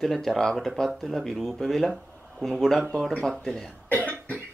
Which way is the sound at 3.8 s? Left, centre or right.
Right.